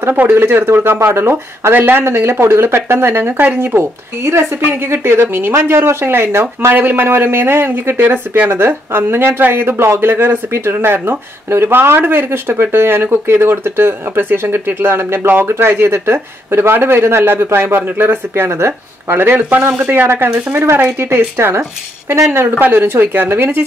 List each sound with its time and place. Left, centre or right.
0.3 s speech: right